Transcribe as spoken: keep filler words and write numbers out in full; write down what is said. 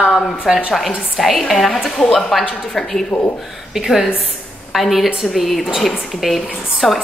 Um, furniture interstate, and I had to call a bunch of different people because I need it to be the cheapest it can be because it's so